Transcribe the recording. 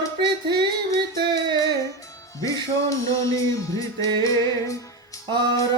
পৃথিবীতে বিষণ্ণ নিভৃতে আর।